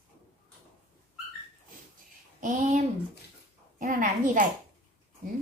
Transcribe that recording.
Em đang làm cái gì vậy? Ừ?